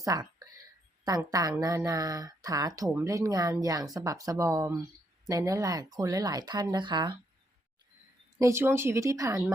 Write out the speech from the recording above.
สรรค ต่างๆ นานาถาโถมเล่นงานอย่างสะบับสะบอม ในนั่นแหละคนหลายๆท่านนะคะ ในช่วงชีวิตที่ผ่าน